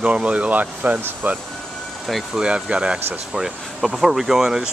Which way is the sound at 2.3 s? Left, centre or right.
Right.